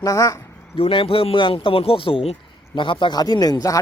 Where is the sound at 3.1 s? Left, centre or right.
Left.